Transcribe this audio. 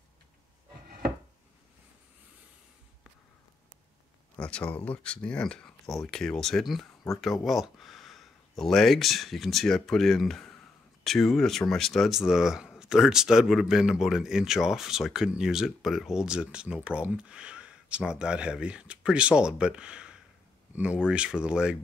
That's how it looks in the end. With all the cables hidden, worked out well. The legs, you can see I put in two, that's where my studs. The third stud would have been about an inch off, so I couldn't use it, but it holds it no problem. It's not that heavy. It's pretty solid, but no worries for the leg.